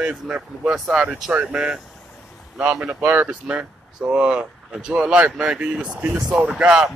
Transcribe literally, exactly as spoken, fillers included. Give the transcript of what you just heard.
Man, from the west side of Detroit, man. Now I'm in the burbs, man. So uh, enjoy life, man. Give your, give your soul to God.